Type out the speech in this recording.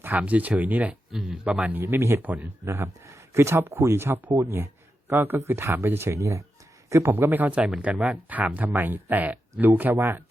ถามเฉยๆนี่แหละ ประมาณนี้ไม่มีเหตุผลนะครับ คือชอบคุยชอบพูดไงก็คือถามไปเฉยๆนี่แหละ คือผมก็ไม่เข้าใจเหมือนกันว่าถามทำไม แต่รู้แค่ว่า